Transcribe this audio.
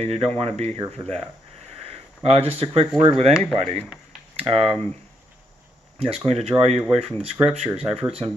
And you don't want to be here for that. Just a quick word with anybody that's going to draw you away from the scriptures. I've heard some